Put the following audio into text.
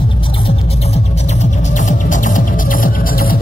(no speech)